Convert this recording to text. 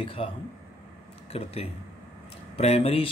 देखा हम करते हैं। प्राइमरी।